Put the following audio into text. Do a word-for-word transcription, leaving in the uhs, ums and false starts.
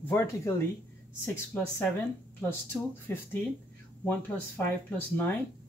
Vertically, six plus seven plus two, fifteen. one plus five plus nine,